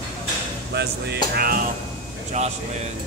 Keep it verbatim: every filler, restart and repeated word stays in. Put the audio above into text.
Leslie, Al, Josh Lynn.